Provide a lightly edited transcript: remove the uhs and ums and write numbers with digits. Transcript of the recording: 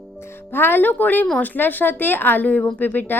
ভালো করে মশলার সাথে আলু এবং পেঁপেটা।